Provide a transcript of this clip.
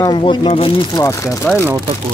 Нам вот надо не сладкое, правильно? Вот такое.